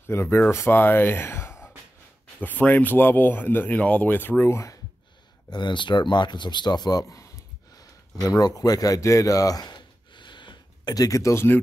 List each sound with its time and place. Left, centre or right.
0.1 s speech: left
2.4 s speech: left
4.5 s speech: left
5.5 s a man's voice: left
7.7 s a sound: left
11.0 s speech: left